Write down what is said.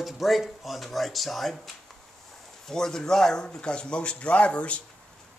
The brake on the right side for the driver, because most drivers